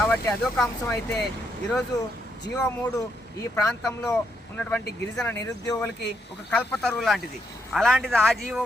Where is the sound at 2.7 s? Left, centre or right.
Centre.